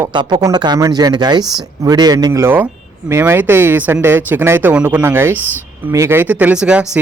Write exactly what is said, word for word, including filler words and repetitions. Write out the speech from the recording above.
తప్పకుండా కామెంట్ చేయండి guys video ఎండింగ్లో. మేమైతే ఈ సండే చికెన్ అయితే వండుకున్నాం గైస్. మీకైతే తెలుసుగా.